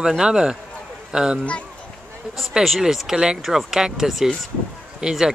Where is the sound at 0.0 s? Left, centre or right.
Centre.